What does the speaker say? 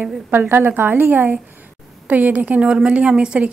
पलटा लगा लिया है। तो ये देखें, नॉर्मली हम इस तरीके।